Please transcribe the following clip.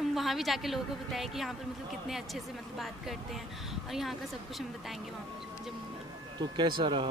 हम वहाँ भी जाके लोगों को बताएं कि यहाँ पर मतलब कितने अच्छे से मतलब बात करते हैं और यहाँ का सब कुछ हम बताएंगे वहाँ पर जम्मू में। तो कैसा रहा?